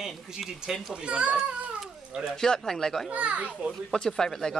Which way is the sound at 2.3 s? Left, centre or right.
Centre.